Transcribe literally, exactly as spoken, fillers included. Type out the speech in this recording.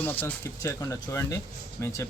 మొత్తం స్కిప్ చేయకుండా చూడండి. మేము చెప్పే.